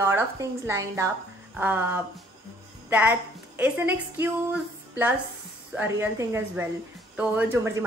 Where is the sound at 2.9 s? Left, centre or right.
Centre.